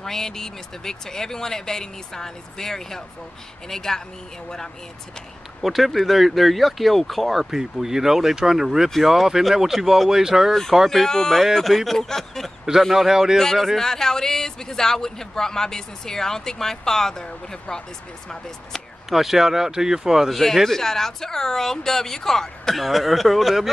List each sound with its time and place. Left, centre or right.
0.0 s speech: centre
5.6 s speech: centre
10.9 s speech: centre
11.4 s speech: centre
12.9 s speech: centre
13.7 s speech: centre
19.0 s speech: centre
20.3 s speech: centre
22.8 s speech: centre